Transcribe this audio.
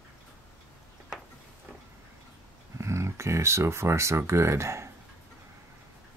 Okay, so far so good.